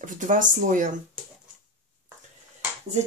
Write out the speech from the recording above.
в два слоя.